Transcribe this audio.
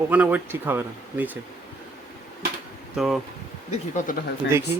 ওখানে ওয়েট ঠিক হবে না নিচে। তো দেখি কতটা হয়। দেখি।